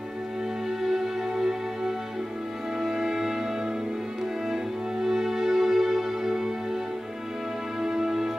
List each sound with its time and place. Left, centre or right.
0.7 s music: centre
7.8 s music: centre